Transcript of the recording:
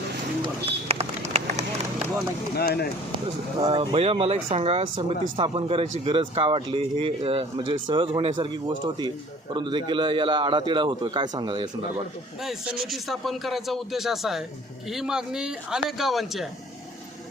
भैया, मला एक सांगा, समिती स्थापन करायची गरज का वाटली? हे म्हणजे सहज होण्यासारखी गोष्ट होती, परंतु देखील याला आडातिडा होतोय. काय सांगा या संदर्भात? नाही, समिती स्थापन करायचा उद्देश असा आहे की ही मागणी अनेक गावांची आहे.